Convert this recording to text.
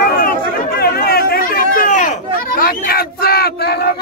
До конца!